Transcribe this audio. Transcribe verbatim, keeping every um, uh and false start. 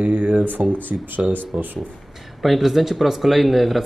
funkcji przez posłów. Panie prezydencie, po raz kolejny wracamy.